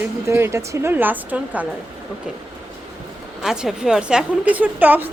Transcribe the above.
এর ভিতরে এটা ছিল last on colour. ওকে, আচ্ছা ভিউয়ার্স, এখন কিছু টপস।